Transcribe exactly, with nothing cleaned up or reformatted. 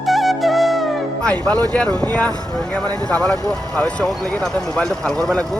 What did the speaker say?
আহি পালো এতিয়া ৰঙিয়া। ৰঙিয়া মানে এতিয়া যাব লাগিব হাৱৈ চকক লাগি, তাতে মোবাইলটো ভাল কৰিব লাগিব।